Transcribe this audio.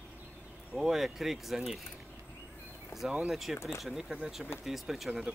Ovo je krik za njih. Za one čije priče nikad neće biti ispričane dok